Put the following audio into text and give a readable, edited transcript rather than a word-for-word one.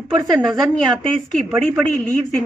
ऊपर से नजर नहीं आते। इसकी बड़ी बड़ी लीव्स।